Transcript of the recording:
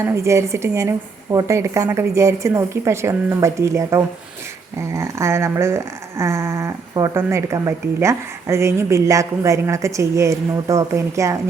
വിചാരിച്ചിട്ട് ഞാൻ ഫോട്ടോ എടുക്കാമെന്നൊക്കെ വിചാരിച്ച് നോക്കി, പക്ഷേ ഒന്നും പറ്റിയില്ല കേട്ടോ. നമ്മൾ ഫോട്ടോ ഒന്നും എടുക്കാൻ പറ്റിയില്ല. അത് കഴിഞ്ഞ് ബില്ലാക്കും കാര്യങ്ങളൊക്കെ ചെയ്യായിരുന്നു കേട്ടോ. അപ്പോൾ എനിക്ക്.